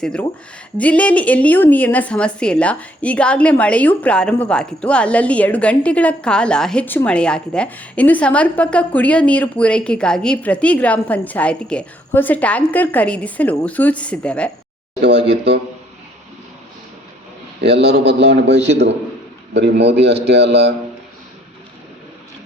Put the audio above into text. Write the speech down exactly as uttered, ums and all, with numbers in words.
ಜಿಲ್ಲೆಯಲ್ಲಿ ಎಲ್ಲಿಯೂ ನೀರಿನ ಸಮಸ್ಯೆ ಇಲ್ಲ. ಈಗಾಗಲೇ ಮಳೆಯೂ ಪ್ರಾರಂಭವಾಗಿದ್ದು, ಅಲ್ಲಲ್ಲಿ ಎರಡು ಗಂಟೆಗಳ ಕಾಲ ಹೆಚ್ಚು ಮಳೆಯಾಗಿದೆ. ಇನ್ನು ಸಮರ್ಪಕ ಕುಡಿಯುವ ನೀರು ಪೂರೈಕೆಗಾಗಿ ಪ್ರತಿ ಗ್ರಾಮ ಪಂಚಾಯತಿಗೆ ಹೊಸ ಟ್ಯಾಂಕರ್ ಖರೀದಿಸಲು ಸೂಚಿಸಿದ್ದೇವೆ. ಮುಖ್ಯವಾಗಿತ್ತು. ಎಲ್ಲರೂ ಬದಲಾವಣೆ ಬಯಸಿದರು. ಬರೀ ಮೋದಿ ಅಷ್ಟೇ ಅಲ್ಲ.